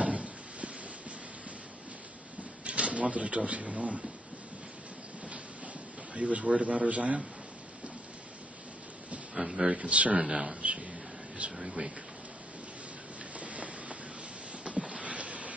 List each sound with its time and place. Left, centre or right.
0.0 s a sound: right
2.6 s speech: right
6.1 s a man's voice: right
9.3 s a sound: centre
9.8 s a man's voice: right
10.2 s a man's voice: centre
10.5 s a man's voice: right
11.6 s speech: centre
13.4 s a sound: right